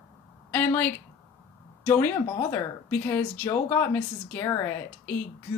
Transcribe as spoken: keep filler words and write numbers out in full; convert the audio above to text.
And like, don't even bother, because Joe got Missus Garrett a